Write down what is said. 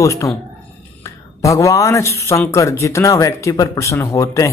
दोस्तों, भगवान शंकर जितना व्यक्ति पर प्रसन्न होते।